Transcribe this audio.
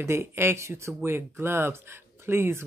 If they ask you to wear gloves, please.